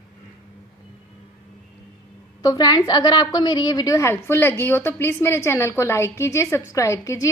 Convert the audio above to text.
तो फ्रेंड्स, अगर आपको मेरी ये वीडियो हेल्पफुल लगी हो तो प्लीज़ मेरे चैनल को लाइक कीजिए, सब्सक्राइब कीजिए।